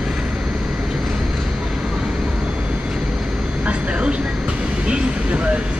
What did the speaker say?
Осторожно, двери закрываются.